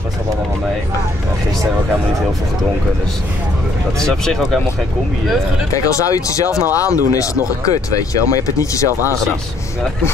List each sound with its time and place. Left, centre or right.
4.0 s speech: centre
5.7 s speech: left